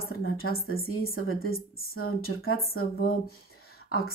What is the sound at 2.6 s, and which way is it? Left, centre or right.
Speech, left.